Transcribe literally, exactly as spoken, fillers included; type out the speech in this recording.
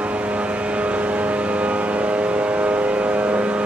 (no speech)